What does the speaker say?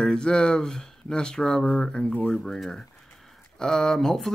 Zev, Nest Robber, and Glorybringer. Hopefully.